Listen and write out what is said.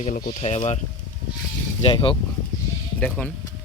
গেল কোথায় আবার? যাই হোক, দেখুন।